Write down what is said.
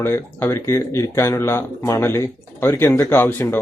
അവർക്ക് ഇരിക്കാനുള്ള മണൽ, അവർക്ക് എന്തൊക്കെ ആവശ്യമുണ്ടോ.